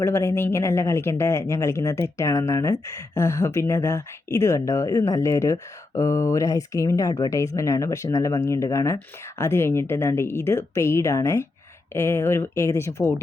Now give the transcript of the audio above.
അവൾ പറയുന്നത് ഇങ്ങനെയല്ല കളിക്കണ്ടേ, ഞാൻ കളിക്കുന്നത് തെറ്റാണെന്നാണ്. പിന്നെ അതാ ഇത് കണ്ടോ, ഇത് നല്ലൊരു ഐസ്ക്രീമിന്റെ അഡ്വർടൈസ്മെന്റാണ്. പക്ഷെ നല്ല ഭംഗിയുണ്ട് കാണാൻ. അത് കഴിഞ്ഞിട്ട് ഇതാണ്ട് ഇത് പെയ്ഡാണ്. ഒരു ഏകദേശം 40.